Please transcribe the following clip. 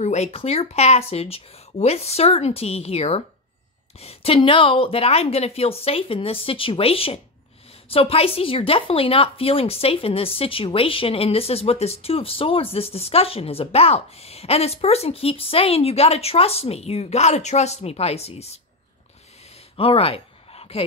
Through a clear passage with certainty here to know that I'm going to feel safe in this situation. So Pisces, you're definitely not feeling safe in this situation, and this is what this Two of Swords, this discussion is about. And this person keeps saying, you got to trust me. You got to trust me, Pisces. All right. Okay.